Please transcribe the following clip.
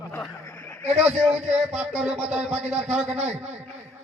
એ ડોશી, હું છે પાપ કર્યો માં તમે ભાગીદાર ખરો કે નહીં?